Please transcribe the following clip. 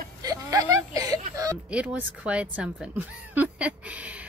Okay. It was quite something.